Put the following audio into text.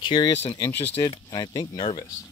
Curious and interested, and I think nervous.